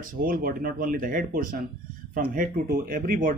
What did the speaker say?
Whole body, not only the head portion, from head to toe, every body.